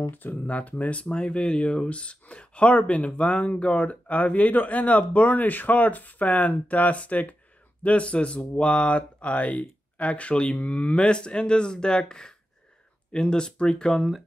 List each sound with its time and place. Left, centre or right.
0.1 s speech: left; by 14.0 s centre